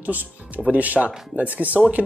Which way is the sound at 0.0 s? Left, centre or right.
Right.